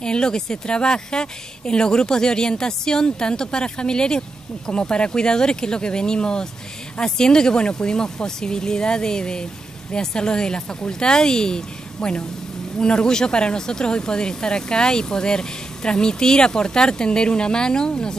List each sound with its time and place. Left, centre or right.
0.0 s speech: centre